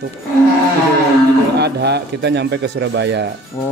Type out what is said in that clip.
Idul Adha kita nyampe ke Surabaya.